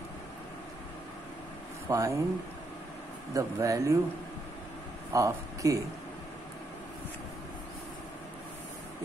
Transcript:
Find the value of k.